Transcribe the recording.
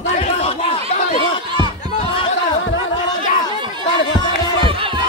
Dale, Juan, dale, dale.